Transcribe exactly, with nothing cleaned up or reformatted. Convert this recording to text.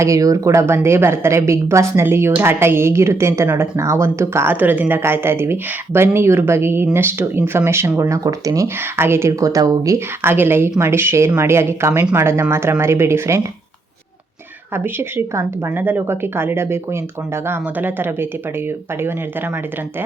ಹಾಗೆ ಇವ್ರು ಕೂಡ ಬಂದೇ ಬರ್ತಾರೆ. ಬಿಗ್ ಬಾಸ್ನಲ್ಲಿ ಇವ್ರ ಆಟ ಹೇಗಿರುತ್ತೆ ಅಂತ ನೋಡೋಕೆ ನಾವಂತೂ ಕಾತುರದಿಂದ ಕಾಯ್ತಾ ಇದ್ದೀವಿ. ಬನ್ನಿ, ಇವ್ರ ಬಗ್ಗೆ ಇನ್ನಷ್ಟು ಇನ್ಫಾರ್ಮೇಷನ್ಗಳನ್ನ ಕೊಡ್ತೀನಿ, ಹಾಗೆ ತಿಳ್ಕೊತಾ ಹೋಗಿ. ಹಾಗೆ ಲೈಕ್ ಮಾಡಿ, ಶೇರ್ ಮಾಡಿ, ಹಾಗೆ ಕಮೆಂಟ್ ಮಾಡೋದನ್ನ ಮಾತ್ರ ಮರಿಬೇಡಿ ಫ್ರೆಂಡ್. ಅಭಿಷೇಕ್ ಶ್ರೀಕಾಂತ್ ಬಣ್ಣದ ಲೋಕಕ್ಕೆ ಕಾಲಿಡಬೇಕು ಎಂದ್ಕೊಂಡಾಗ ಮೊದಲ ತರಬೇತಿ ಪಡೆಯು ಪಡೆಯುವ ನಿರ್ಧಾರ ಮಾಡಿದ್ರಂತೆ.